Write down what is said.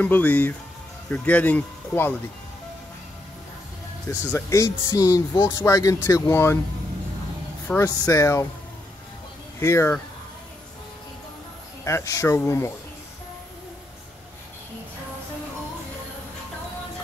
Believe you're getting quality. This is an 18 Volkswagen Tiguan for sale here at Showroom Auto.